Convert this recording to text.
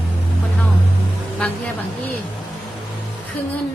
คนเฮาบางเทื่อบางที คือเงิน